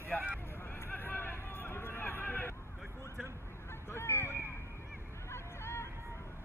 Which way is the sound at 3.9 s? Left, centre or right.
Left.